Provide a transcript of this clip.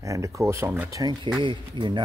And of course on the tank here, you know.